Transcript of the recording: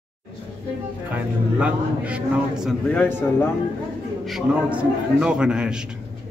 Ein Langschnauzen, wie heißt der? Langschnauzen-Knochenhecht.